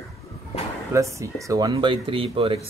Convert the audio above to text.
Plus c. So 1 by 3 power x.